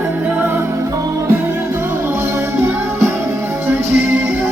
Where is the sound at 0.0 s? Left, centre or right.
Right.